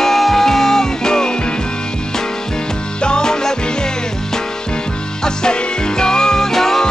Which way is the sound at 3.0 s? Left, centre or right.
Left.